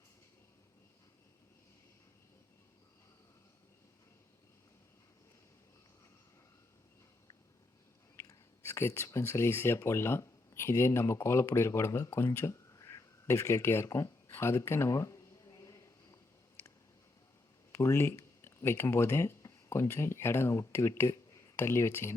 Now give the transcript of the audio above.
Sketch pencil ஈஸியாக போடலாம். இதே நம்ம கோலப்பொடியில் போடும்போது கொஞ்சம் டிஃபிகல்ட்டியாக இருக்கும். அதுக்கு நம்ம புள்ளி வைக்கும்போதே கொஞ்சம் இடம் விட்டு விட்டு தள்ளி வச்சிங்கன்னா.